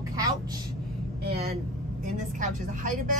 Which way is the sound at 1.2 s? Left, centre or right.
Centre.